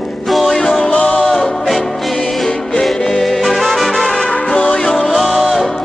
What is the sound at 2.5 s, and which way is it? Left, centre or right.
Music, centre.